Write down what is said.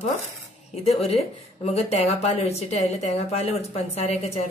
അപ്പോൾ ഇത് ഒരു നമുക്ക് തേങ്ങാപ്പാൽ ഒഴിച്ചിട്ട് അതിൽ തേങ്ങാപ്പാൽ കുറച്ച് പഞ്ചസാരയൊക്കെ ചേർത്ത്.